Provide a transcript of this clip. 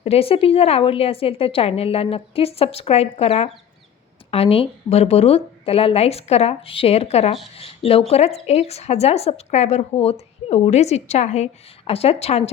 Recipe जर आवडली असेल तर चॅनलला नक्कीच सबस्क्राईब करा आणि भरभरून त्याला लाईक्स करा, शेअर करा. लवकरच 1000 सबस्क्रायबर होत एवढीच इच्छा आहे. अशा छान छान.